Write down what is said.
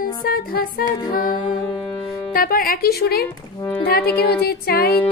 সা ধা সা ধা। তারপর একই সুরে ধা থেকে হচ্ছে চাই।